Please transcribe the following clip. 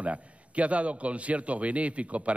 Que ha dado conciertos benéficos para